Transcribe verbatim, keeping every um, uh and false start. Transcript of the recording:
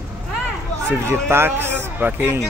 Serviço de táxi, para quem